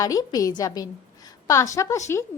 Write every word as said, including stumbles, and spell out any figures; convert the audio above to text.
গাড়ি পেয়ে যাবেন। পাশাপাশি।